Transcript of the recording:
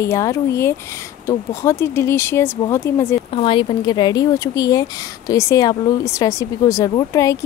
तैयार हुई है। तो बहुत ही डिलीशियस, बहुत ही मज़े हमारी बन के रेडी हो चुकी है। तो इसे आप लोग इस रेसिपी को ज़रूर ट्राई।